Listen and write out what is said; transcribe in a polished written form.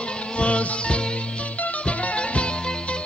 (no speech)